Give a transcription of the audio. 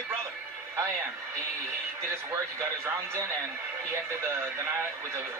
Brother. I am. He did his work. He got his rounds in, and he ended the night with a